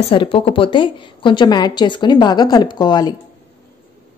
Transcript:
సరిపోకపోతే కొంచెం యాడ్ చేసుకుని బాగా కలుపుకోవాలి.